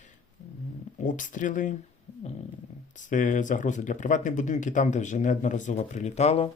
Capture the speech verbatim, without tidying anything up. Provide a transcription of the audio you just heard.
М, Обстріли. М, Це загроза для приватних будинків, там, де вже неодноразово прилітало.